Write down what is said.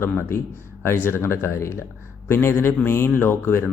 മതി, അഴിച്ചെടുക്കേണ്ട കാര്യമില്ല. പിന്നെ ഇതിന്റെ മെയിൻ ലോക്ക് വരുന്നത്.